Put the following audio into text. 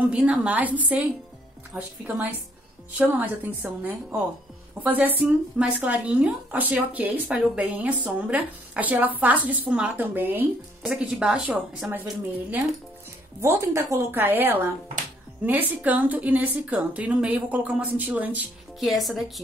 Combina mais, não sei. Acho que fica mais... chama mais atenção, né? Ó, vou fazer assim, mais clarinho. Achei ok, espalhou bem a sombra. Achei ela fácil de esfumar também. Essa aqui de baixo, ó, essa mais vermelha. Vou tentar colocar ela nesse canto e nesse canto. E no meio eu vou colocar uma cintilante, que é essa daqui.